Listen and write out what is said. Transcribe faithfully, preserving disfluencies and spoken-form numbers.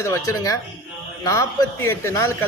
இதை வச்சிருங்க. நாற்பத்தி எட்டு நாள்.